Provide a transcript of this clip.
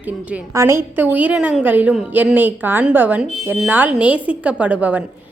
அனைத்து உயிரினங்களிலும் என்னை காண்பவன் என்னால் நேசிக்கப்படுபவன்.